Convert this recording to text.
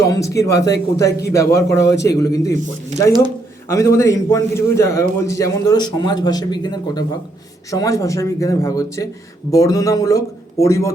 চমস্কির ভাষায় কোথায় কি ব্যবহার করা হয়েছে, এগুলো কিন্তু ইম্পর্টেন্ট। যাই হোক, আমি তোমাদের ইম্পর্টেন্ট কিছু কিছু জায়গা বলছি। যেমন ধরো সমাজ ভাষাবিজ্ঞানের কটা ভাগ। সমাজ ভাষাবিজ্ঞানের ভাগ হচ্ছে বর্ণনামূলক, পরিবর্তন।